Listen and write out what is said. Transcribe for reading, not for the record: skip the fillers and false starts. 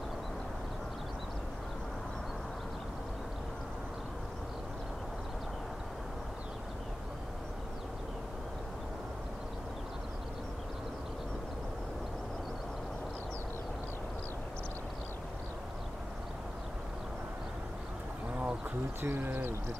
この空中で。